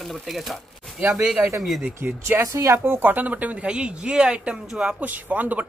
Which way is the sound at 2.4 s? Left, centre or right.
Right.